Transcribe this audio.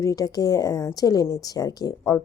ঝুড়িটাকে চেলে নিচ্ছি আর কি অল্প।